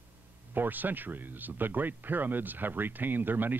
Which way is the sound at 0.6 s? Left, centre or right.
Right.